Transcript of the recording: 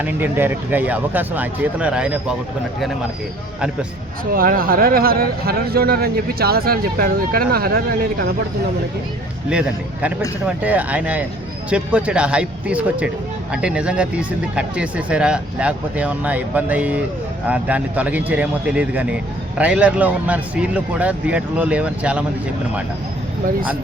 Indian డైరెక్టర్గా అయ్యే అవకాశం ఆయన చేతిలో ఆయనే పోగొట్టుకున్నట్టుగానే మనకి అనిపిస్తుంది. So horror horror horror genre అని చెప్పి చాలాసార్లు చెప్పారు. ఎక్కడన్నా హర్రర్ అనేది కనపడుతుందా మనకి? లేదండి, కనిపించడం అంటే ఆయన చెప్పుకొచ్చాడు, ఆ హైప్ తీసుకొచ్చాడు. అంటే నిజంగా తీసింది కట్ చేసేసారా లేకపోతే ఏమన్నా ఇబ్బంది అయ్యి దాన్ని తొలగించారేమో తెలియదు, కానీ ట్రైలర్లో ఉన్న సీన్లు కూడా థియేటర్లో లేవని చాలామంది చెప్పిన మాట. మరి.